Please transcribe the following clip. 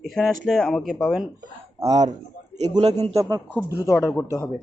এখানে আসলে আমাকে পাবেন। আর এগুলো কিন্তু আপনার খুব দ্রুত অর্ডার করতে হবে।